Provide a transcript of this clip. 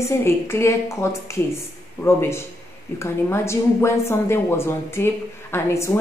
A clear-cut case. Rubbish. You can imagine when something was on tape and it went.